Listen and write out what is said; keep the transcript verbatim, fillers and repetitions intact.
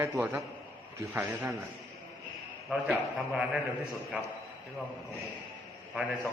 ตัวสักกี่ฝ่ายให้ท่านอ่ะ เราจะทำงานให้เร็วที่สุดครับคิดว่าคง ภายในสอง